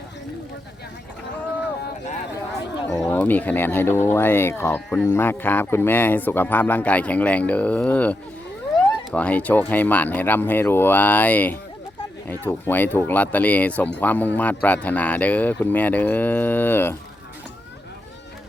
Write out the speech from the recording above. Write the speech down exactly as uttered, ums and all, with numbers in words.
โอ้มีคะแนนให้ด้วย ขอบคุณมากครับ คุณแม่ให้สุขภาพร่างกายแข็งแรงเด้อ ขอให้โชคให้หมั่นให้ร่ำให้รวย ให้ถูกหวยถูกลอตเตอรี่ให้สมความมุ่งมา่ปรารถนาเด้อคุณแม่เด้อ